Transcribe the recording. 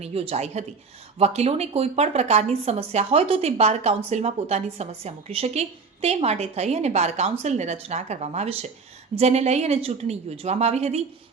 યોજાઈ હતી. વકીલોને કોઈ પણ પ્રકારની સમસ્યા હોય તો તે બાર કાઉન્સિલમાં પોતાની સમસ્યા મૂકી શકે તે માટે થઈ અને બાર કાઉન્સિલની રચના કરવામાં આવી છે, જેને લઈ અને ચૂંટણી યોજવામાં આવી હતી.